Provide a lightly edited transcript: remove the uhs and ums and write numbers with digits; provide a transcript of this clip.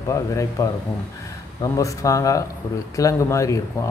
விரைப்பாக இருக்கும், ரொம்ப ஸ்ட்ராங்காக ஒரு கிழங்கு மாதிரி இருக்கும்.